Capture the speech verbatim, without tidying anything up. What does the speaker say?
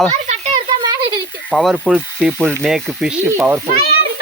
கட்டை எடுத்தா மேலே. Powerful people make fish powerful.